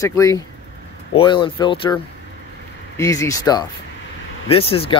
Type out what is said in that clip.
Basically, oil and filter, easy stuff. This has got